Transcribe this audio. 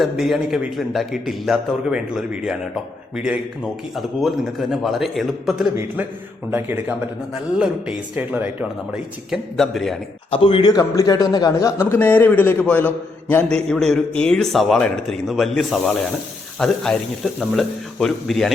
ദം ബിരിയാണിയൊക്കെ വീട്ടിൽ ഉണ്ടാക്കിയിട്ടില്ലാത്തവർക്ക് വേണ്ടിയിട്ടുള്ളൊരു വീഡിയോ ആണ് കേട്ടോ. വീഡിയോയൊക്കെ നോക്കി അതുപോലെ നിങ്ങൾക്ക് തന്നെ വളരെ എളുപ്പത്തിൽ വീട്ടിൽ ഉണ്ടാക്കിയെടുക്കാൻ പറ്റുന്ന നല്ലൊരു ടേസ്റ്റ് ആയിട്ടുള്ള ഒരു ഐറ്റമാണ് നമ്മുടെ ഈ ചിക്കൻ ദം ബിരിയാണി. അപ്പോൾ വീഡിയോ കംപ്ലീറ്റ് ആയിട്ട് തന്നെ കാണുക. നമുക്ക് നേരെ വീഡിയോയിലേക്ക് പോയാലോ. ഞാൻ ഇവിടെ ഒരു 7 സവാളയാണ് എടുത്തിരിക്കുന്നത്. വലിയ സവാളയാണ്. അത് അരിഞ്ഞിട്ട് നമ്മൾ ഒരു ബിരിയാണി.